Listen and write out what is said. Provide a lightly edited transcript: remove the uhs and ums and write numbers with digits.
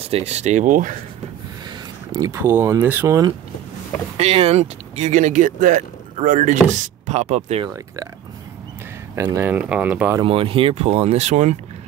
Stay stable. You pull on this one and you're gonna get that rudder to just pop up there like that. And then on the bottom one here, pull on this one.